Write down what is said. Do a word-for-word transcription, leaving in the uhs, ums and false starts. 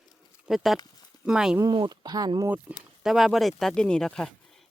ไปตัดไม้มูดห่านมูด แต่ว่าบ่ได้ตัดอยู่นี่แล้วค่ะ